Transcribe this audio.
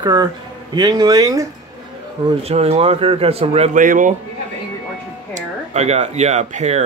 Yuengling. Oh, Johnnie Walker got some Red Label. You have Angry Orchard pear. I got, yeah, pear.